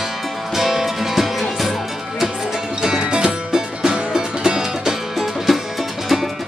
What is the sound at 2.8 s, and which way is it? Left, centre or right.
Music, right.